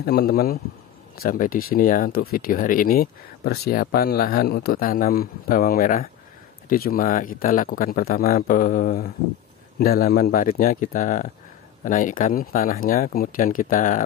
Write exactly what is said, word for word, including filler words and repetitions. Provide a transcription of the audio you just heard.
Teman-teman, sampai di sini ya untuk video hari ini, persiapan lahan untuk tanam bawang merah. Jadi cuma kita lakukan pertama pendalaman paritnya, kita naikkan tanahnya, kemudian kita